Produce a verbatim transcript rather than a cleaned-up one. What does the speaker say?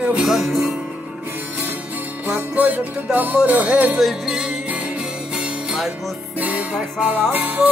Meu caminho. Uma coisa tudo amor eu resolvi, mas você vai falar um pouco.